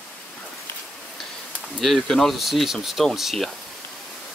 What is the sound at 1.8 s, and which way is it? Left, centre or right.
Speech, centre.